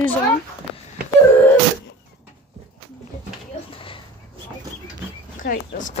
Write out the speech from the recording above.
On. Okay, let's go.